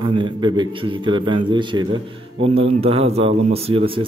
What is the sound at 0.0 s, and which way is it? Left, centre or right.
A man's voice, centre.